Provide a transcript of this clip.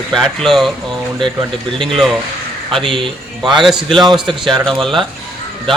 పేటలో ఉండేటువంటి బిల్డింగ్లో అది బాగా శిథిలావస్థకు చేరడం వల్ల.